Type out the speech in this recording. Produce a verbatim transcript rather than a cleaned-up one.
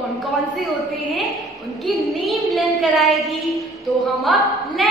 कौन कौन से होते हैं उनकी नेम लर्न कराएगी। तो हम अब।